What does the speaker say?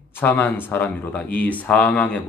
비참한 사람이로다. 이 사망의.